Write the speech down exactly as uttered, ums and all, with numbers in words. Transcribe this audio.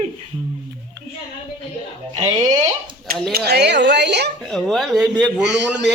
એ અલે. એ હોય લે. હવે બે બે ગોલું ગોલું બે.